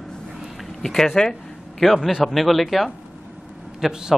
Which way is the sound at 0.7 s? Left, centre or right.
Centre.